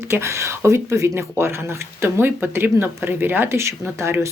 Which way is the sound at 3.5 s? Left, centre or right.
Right.